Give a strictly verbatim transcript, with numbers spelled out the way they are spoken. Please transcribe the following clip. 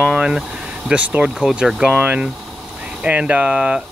Gone, the stored codes are gone, and uh,